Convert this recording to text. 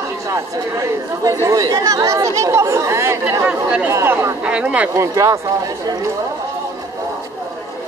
Nu mai contează.